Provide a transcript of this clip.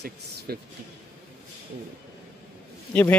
650। ये।